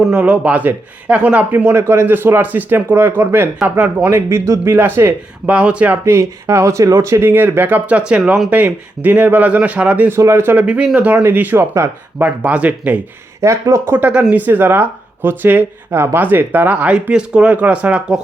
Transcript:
হলো বাজেট। এখন আপনি মনে করেন যে সোলার সিস্টেম ক্রয় করবেন, আপনার অনেক বিদ্যুৎ বিল আসে, বা হচ্ছে আপনি হচ্ছে লোডশেডিংয়ের ব্যাকআপ চাচ্ছেন লং টাইম, দিনের বেলা যেন সারাদিন সোলারে চলে, বিভিন্ন ধরনের ইস্যু আপনার, বাট বাজেট নেই। 1 লক্ষ টাকার নিচে যারা হচ্ছে বাজেট, তারা আইপিএস ক্রয় করা ছাড়া কখনো।